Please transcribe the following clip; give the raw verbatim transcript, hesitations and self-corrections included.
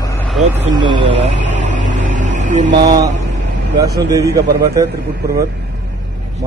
बहुत सुंदर नजारा है। ये माँ वैष्णो देवी का पर्वत है, त्रिकुट पर्वत।